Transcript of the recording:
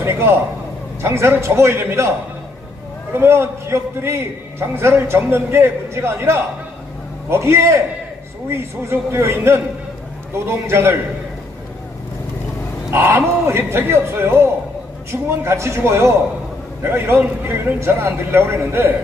그러니까 장사를 접어야 됩니다. 그러면 기업들이 장사를 접는 게 문제가 아니라 거기에 소위 소속되어 있는 노동자들 아무 혜택이 없어요. 죽으면 같이 죽어요. 내가 이런 표현은 잘 안 드리려고 그랬는데.